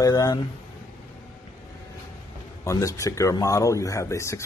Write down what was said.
Then on this particular model, you have a 6.